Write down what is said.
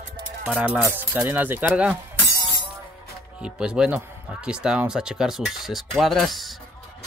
Para las cadenas de carga. Y pues bueno, aquí está, vamos a checar sus escuadras.